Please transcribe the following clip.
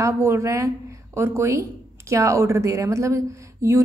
बोल रहा है और कोई क्या ऑर्डर दे रहा है, मतलब।